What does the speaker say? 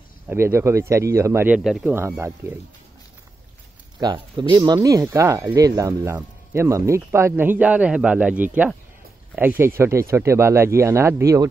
अब ये देखो बेचारी जो हमारे डर के वहाँ भाग के आई। का तुम्हारी मम्मी है का? ले लाम लाम, ये मम्मी के पास नहीं जा रहे हैं बालाजी क्या? ऐसे छोटे छोटे बालाजी अनाथ भी हो।